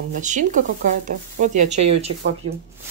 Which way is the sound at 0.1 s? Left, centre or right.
Right.